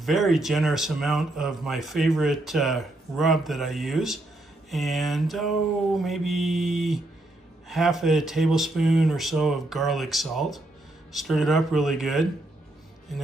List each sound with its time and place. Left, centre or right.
0.0 s speech: centre